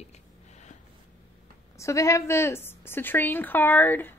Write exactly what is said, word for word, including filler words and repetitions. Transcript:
So they have the citrine card.